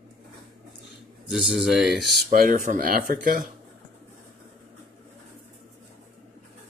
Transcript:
This is a spider from Africa.